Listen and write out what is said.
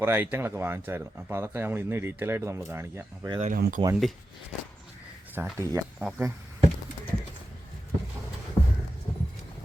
കുറേ ഐറ്റങ്ങളൊക്കെ വാങ്ങിച്ചായിരുന്നു. അപ്പോൾ അതൊക്കെ നമ്മൾ ഇന്ന് ഡീറ്റെയിൽ ആയിട്ട് നമ്മൾ കാണിക്കാം. അപ്പോൾ ഏതായാലും നമുക്ക് വണ്ടി സ്റ്റാർട്ട് ചെയ്യാം. ഓക്കെ.